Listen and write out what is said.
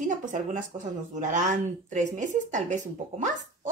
Pues algunas cosas nos durarán 3 meses, tal vez un poco más.